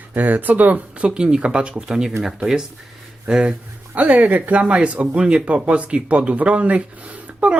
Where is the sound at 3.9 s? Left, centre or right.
Right.